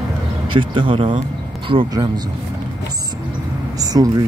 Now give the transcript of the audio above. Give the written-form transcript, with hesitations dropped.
گئتدی هارا؟ Programs. Survey.